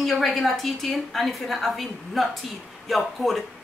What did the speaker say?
Your regular teeth in, and if you're not having no teeth, you're good.